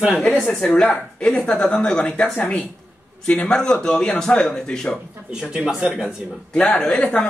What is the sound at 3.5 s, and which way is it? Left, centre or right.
A man's voice, centre.